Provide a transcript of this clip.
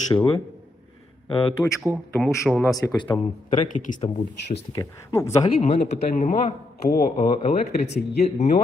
Точку, тому що у нас якось там трек якийсь там буде, щось таке. Ну, взагалі, в мене питань нема. По електриці є нюанс.